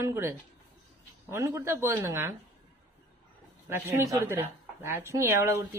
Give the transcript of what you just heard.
ஒன்று கொடு, ஒன்று கொடுத்தா போதுங்க. லக்ஷ்மி கொடுத்துரு. லக்ஷ்மி எவ்வளோ கொடுத்தி?